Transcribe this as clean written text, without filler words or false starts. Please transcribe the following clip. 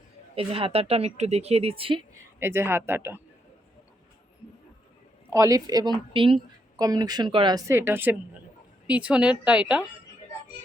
এই যে হাতাটা আমি একটু দেখিয়ে দিচ্ছি। এই যে হাতাটা অলিভ এবং পিঙ্ক কম্বিনেশন করা আছে। এটা হচ্ছে পিছনেরটা এটা।